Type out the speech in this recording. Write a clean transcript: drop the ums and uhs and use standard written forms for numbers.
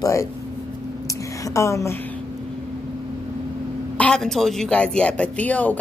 But I haven't told you guys yet, but Theo